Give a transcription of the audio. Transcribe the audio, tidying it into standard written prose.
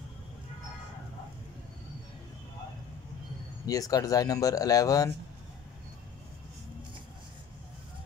ये इसका design number 11।